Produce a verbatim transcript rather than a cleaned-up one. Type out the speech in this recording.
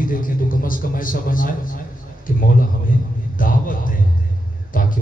देखें तो कम अज़ कम ऐसा बनाए कि मौला हमें दावत दें ताकि।